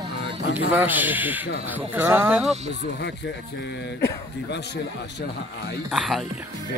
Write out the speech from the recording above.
הגבעה הרחוקה מזוהה כגבעה של העי. ההי.